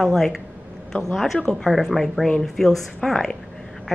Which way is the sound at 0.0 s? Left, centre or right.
Centre.